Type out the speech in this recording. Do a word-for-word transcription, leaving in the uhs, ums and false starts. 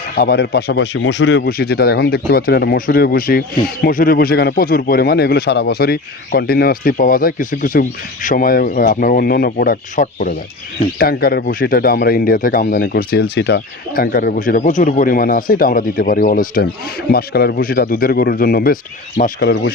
আবার এর পাশাপাশি মসুরের ভুসি, যেটা এখন দেখতে পাচ্ছেন এটা মসুরের ভুসি। মসুরের ভুসি এখানে প্রচুর পরিমাণে, এগুলো সারা বছরই কন্টিনিউয়াসলি পাওয়া যায়। কিছু কিছু সময় আপনার অন্য অন্য প্রোডাক্ট শর্ট পড়ে যায়। অ্যাঙ্কারের ভুসিটা এটা আমরা ইন্ডিয়া থেকে আমদানি করছি, এলসিটা অ্যাঙ্কারের ভুসিটা প্রচুর পরিমাণে আছে, এটা আমরা দিতে পারি অলওয়েজ টাইম। মাসকালার ভুসিটা দুধের গরুর জন্য বেস্ট, মাসকালার ভুসি।